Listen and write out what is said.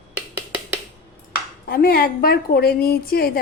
আমি একবার করে নিয়েছি, এই।